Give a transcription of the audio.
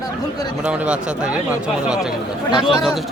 মোটামুটি বাচ্চা থাকে, মানসম্মত বাচ্চা কিন্তু যথেষ্ট।